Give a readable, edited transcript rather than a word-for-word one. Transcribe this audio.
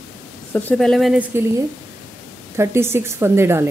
सबसे पहले मैंने इसके लिए 36 फंदे डाले।